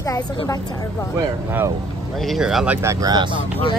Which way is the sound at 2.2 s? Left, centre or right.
Centre.